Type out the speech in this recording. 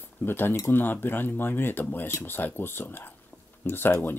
豚肉の油にまみれたもやしも最高っすよね。で、最後に。